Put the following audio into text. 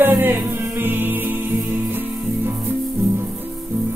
En mí.